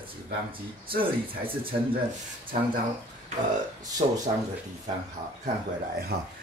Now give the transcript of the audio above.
脂肪肌，这里才是真正常常受伤的地方。好，看回来哈。